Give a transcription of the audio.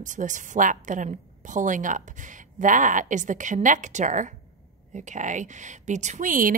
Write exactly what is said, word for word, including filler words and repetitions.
So this flap that I'm pulling up, that is the connector, okay, between